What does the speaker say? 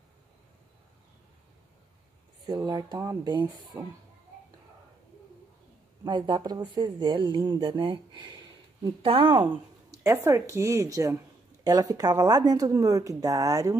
O celular tá uma benção. Mas dá pra vocês verem, é linda, né? Então, essa orquídea, ela ficava lá dentro do meu orquidário.